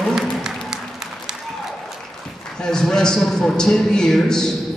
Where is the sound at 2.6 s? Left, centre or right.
Centre.